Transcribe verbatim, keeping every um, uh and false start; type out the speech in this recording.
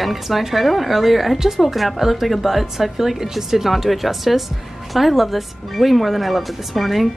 Because when I tried it on earlier, I had just woken up, I looked like a butt, so I feel like it just did not do it justice. But I love this way more than I loved it this morning.